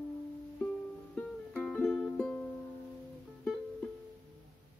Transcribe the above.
(no speech)